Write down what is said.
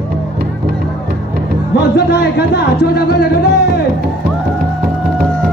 Vâng, rất hay, khán giả cho ra bây giờ đến đây.